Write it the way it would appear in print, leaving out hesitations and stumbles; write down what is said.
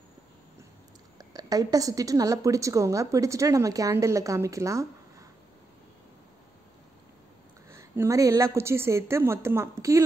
டைட்டாக சுற்றிட்டு நல்லா பிடிச்சிக்கோங்க. பிடிச்சிட்டு நம்ம கேண்டிலில் காமிக்கலாம். இந்த மாதிரி எல்லா குச்சியும் சேர்த்து மொத்தமாக கீழே.